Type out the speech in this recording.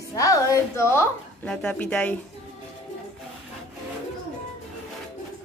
Esto. La tapita ahí.